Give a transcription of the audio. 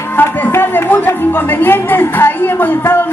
A pesar de muchos inconvenientes, ahí hemos estado.